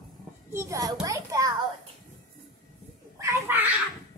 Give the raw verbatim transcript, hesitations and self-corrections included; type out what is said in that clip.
He got wiped out. Wipe out!